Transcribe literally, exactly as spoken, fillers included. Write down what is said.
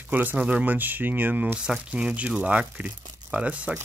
Colecionador manchinha no saquinho de lacre. Parece saquinho.